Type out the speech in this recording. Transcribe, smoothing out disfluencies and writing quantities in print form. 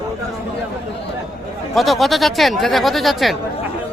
কত কত চাচ্ছেন চাচা, কত চাচ্ছেন?